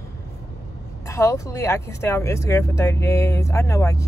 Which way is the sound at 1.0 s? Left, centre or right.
Centre.